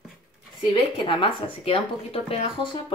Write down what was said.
Si veis que la masa se queda un poquito pegajosa,